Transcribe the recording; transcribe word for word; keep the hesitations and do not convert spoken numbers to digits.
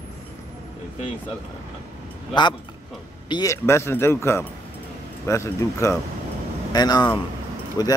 And things, uh, uh, blessings do come. Yeah, blessings do come. Blessings do come. And um, with that.